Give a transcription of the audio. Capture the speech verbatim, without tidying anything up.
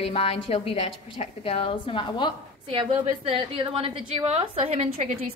Mind. He'll be there to protect the girls no matter what. So yeah, Wilbur's the, the other one of the duo, so him and Trigger do